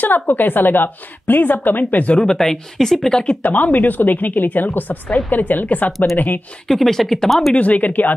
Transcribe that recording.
आपको कैसा लगा प्लीज आप कमेंट में जरूर बताएं। इसी प्रकार की तमाम वीडियोस को देखने के लिए चैनल को सब्सक्राइब करें, चैनल के साथ बने रहें, क्योंकि मैं इस टाइप की तमाम वीडियोस लेकर के आता।